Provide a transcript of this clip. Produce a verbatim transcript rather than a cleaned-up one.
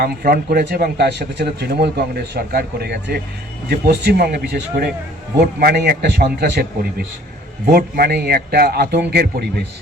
বামফ্রন্ট করেছে এবং তার সাথে সাথে তৃণমূল কংগ্রেস সরকার করে গেছে যে পশ্চিমবঙ্গে বিশেষ করে ভোট মানেই একটা সন্ত্রাসের পরিবেশ, ভোট মানেই একটা আতঙ্কের পরিবেশ।